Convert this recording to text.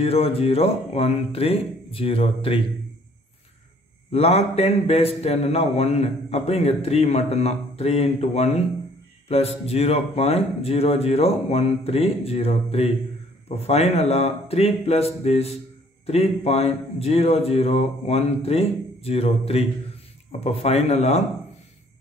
001303. Log 10 base 10னா 1. அப்போ இங்கே 3 மட்டும்தான். 3 into 1 plus 0.001303. இப்போ ஃபைனலாக 3 plus this 3.001303. அப்போ ஃபைனலாக.